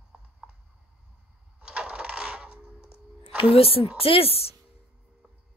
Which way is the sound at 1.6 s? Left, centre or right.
Centre.